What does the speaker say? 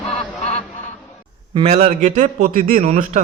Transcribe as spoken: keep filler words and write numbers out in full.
মেলার গেটে প্রতিদিন অনুষ্ঠান।